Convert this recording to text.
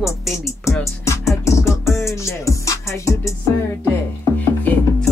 Want Fendi pearls? How you gon' earn that? How you deserve that? Yeah.